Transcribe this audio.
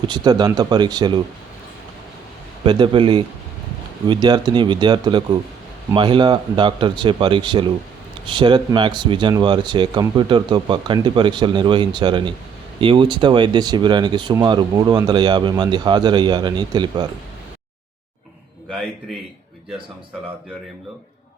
ఉచిత దంత పరీక్షలు, పెద్దపల్లి విద్యార్థిని విద్యార్థులకు మహిళా డాక్టర్చే పరీక్షలు, శరత్ మ్యాక్స్ విజన్ వారిచే కంప్యూటర్తో కంటి పరీక్షలు నిర్వహించారని, ఈ ఉచిత వైద్య శిబిరానికి సుమారు 350 మంది హాజరయ్యారని తెలిపారు. గాయత్రి విద్యా సంస్థల ఆధ్వర్యంలో.